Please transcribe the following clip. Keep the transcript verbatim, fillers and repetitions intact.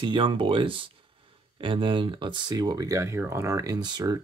Young Boys. And then let's see what we got here on our insert.